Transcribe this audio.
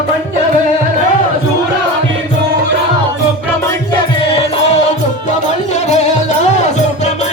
సుబ్రహ్మణ్య వేల, శూరాని శూరా సుబ్రహ్మణ్య వేల, సుబ్రహ్మణ్య వేల. సుబ్రహ్మణ్య.